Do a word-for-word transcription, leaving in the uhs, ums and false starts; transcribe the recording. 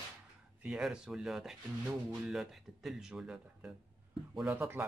في عرس ولا تحت النو ولا تحت الثلج ولا تحت ولا تطلع.